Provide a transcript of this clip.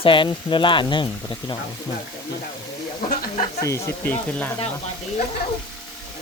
แสนหรือล้านหนึ่งพุ้นนะพี่น้อง 40 ปีขึ้นหลังเนาะ